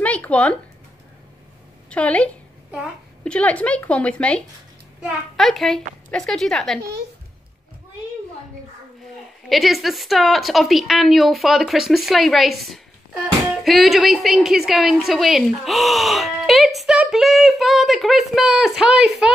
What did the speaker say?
Make one? Charlie? Yeah. Would you like to make one with me? Yeah. Okay, let's go do that then. It is the start of the annual Father Christmas sleigh race. Who do we think is going to win? It's the blue Father Christmas! High five!